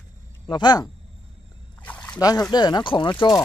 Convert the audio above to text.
Los Pheej, dab xyov dej nab khoom no tso.